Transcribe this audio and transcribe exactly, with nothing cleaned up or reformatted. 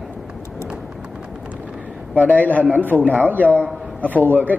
Và đây là hình ảnh phù não do phù cái.